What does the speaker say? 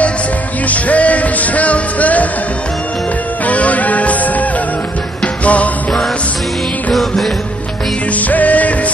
You share the shelter, oh yes, of my single bed. You share.